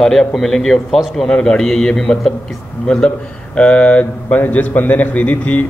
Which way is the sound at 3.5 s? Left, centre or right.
Left.